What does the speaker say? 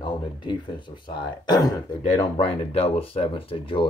On the defensive side, if they don't bring the double sevens to Georgia.